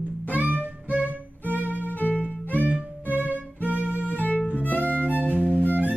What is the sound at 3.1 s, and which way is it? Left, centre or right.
Music, right.